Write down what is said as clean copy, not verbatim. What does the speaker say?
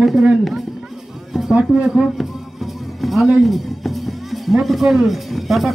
Ren patuwe ko aling Motkol Tata.